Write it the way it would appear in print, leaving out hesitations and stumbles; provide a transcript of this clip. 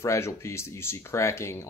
Fragile piece that you see cracking.